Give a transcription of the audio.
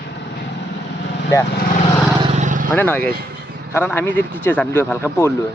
দে, হয়নে নহয় গাইজ? কাৰণ আমি যদি তেতিয়া জানিলোঁ হয়, ভালকৈ পঢ়িলোঁ হয়।